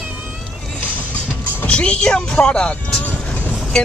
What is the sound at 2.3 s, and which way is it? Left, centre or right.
Vehicle, left.